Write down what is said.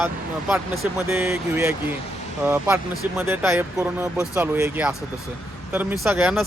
पार्टनरशिपमध्ये घेऊया की पार्टनरशिपमध्ये टायअप करून बस चालवूया की असं तसं. तर मी सगळ्यांना.